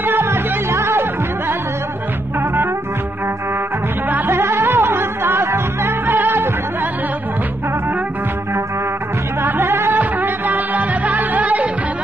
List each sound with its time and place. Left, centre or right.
0.0 s music: right
4.1 s music: right
6.0 s music: right
9.4 s music: right
9.9 s music: right